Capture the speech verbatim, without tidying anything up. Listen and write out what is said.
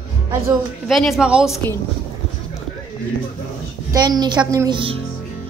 Also, wir werden jetzt mal rausgehen. Denn ich habe nämlich.